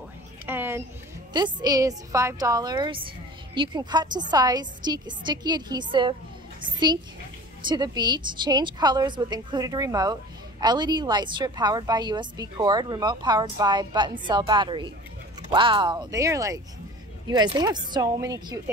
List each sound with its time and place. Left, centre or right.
0.5 s a sound: centre
1.3 s a woman's voice: centre
7.6 s a woman's voice: centre